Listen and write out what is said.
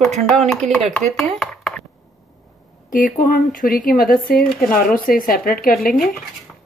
तो ठंडा होने के लिए रख देते हैं। केक को हम छुरी की मदद से किनारों से सेपरेट कर लेंगे।